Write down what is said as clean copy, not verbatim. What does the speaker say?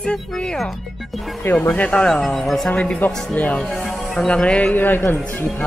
是 free 哦。对，我们现在到了 Sunway Big Box 了。刚刚呢遇到一个很奇葩。